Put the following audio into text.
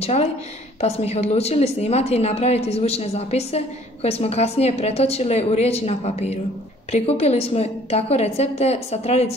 Pa smo ih odlučili snimati i napraviti zvučne zapise koje smo kasnije pretočili u riječi na papiru. Prikupili smo tako recepte sa tradicionalnim.